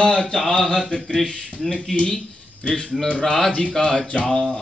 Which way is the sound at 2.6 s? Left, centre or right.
Left.